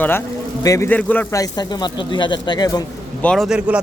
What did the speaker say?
করা। বেবিদেরগুলোর প্রাইস থাকবে মাত্র 2000 টাকা এবং বড়দেরগুলো।